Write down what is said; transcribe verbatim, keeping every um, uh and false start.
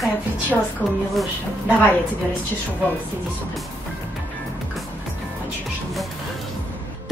Какая прическа у Милуши. Давай я тебе расчешу волосы, иди сюда. Как у нас тут почешем? Вот так.